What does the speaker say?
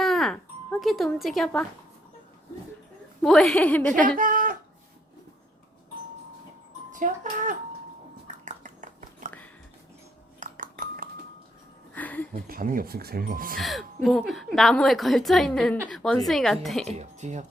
허기도 움직여봐. 뭐해, 매달. 지아가. 반응이 없으니까 재미가 없어. 뭐 나무에 걸쳐 있는 원숭이 같아. 지역, 지역.